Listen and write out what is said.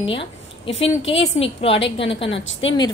India. If in case మీకు product కనుక నచ్చితే మీరు